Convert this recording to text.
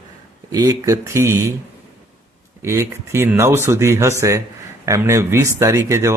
1થી 9 સુધી હશે, એમણે 20 તારીખે જવાનું.